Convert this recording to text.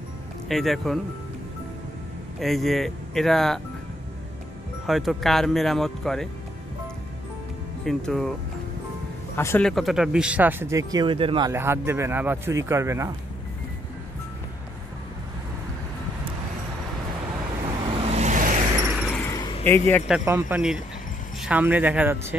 এই দেখুন, এই যে এরা হয়তো কার মেরামত করে, কিন্তু আসলে কতটা বিশ্বাস যে কেউ এদের মালে হাত দেবে না বা চুরি করবে না। এই যে একটা কোম্পানির সামনে দেখা যাচ্ছে।